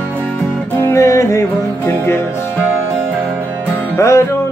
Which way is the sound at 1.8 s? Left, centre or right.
Left.